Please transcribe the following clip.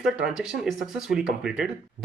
If the transaction is successfully completed,